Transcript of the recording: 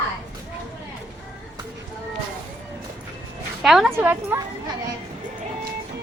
কেমন আছো কাকিমা?